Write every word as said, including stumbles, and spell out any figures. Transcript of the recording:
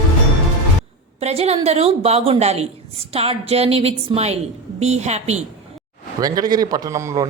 ప్రజలందరూ బాగుండాలి. Start journey with smile, be happy. Venkatagiri పట్టణంలోని.